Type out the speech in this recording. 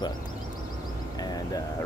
And